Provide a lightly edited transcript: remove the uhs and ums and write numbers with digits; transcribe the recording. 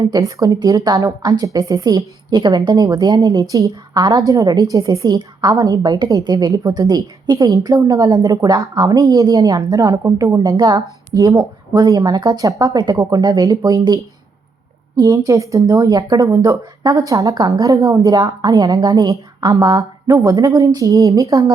తెలుసుకొని తీరుతాను అని చెప్పేసేసి ఇక వెంటనే ఉదయాన్నే లేచి ఆరాధ్యను రెడీ చేసేసి అవని బయటకైతే వెళ్ళిపోతుంది. ఇక ఇంట్లో ఉన్న వాళ్ళందరూ కూడా అవని ఏది అని అందరూ అనుకుంటూ ఉండంగా ఏమో ఉదయం అనక చెప్పా పెట్టుకోకుండా వెళ్ళిపోయింది. ఏం చేస్తుందో ఎక్కడ ఉందో నాకు చాలా కంగారుగా ఉందిరా అని అనగానే, అమ్మా నువ్వు వదిన గురించి ఏమీ కంగారు.